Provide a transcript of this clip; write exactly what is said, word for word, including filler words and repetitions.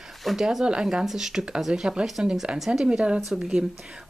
Und der soll ein ganzes Stück, also ich habe rechts und links einen Zentimeter dazu gegeben.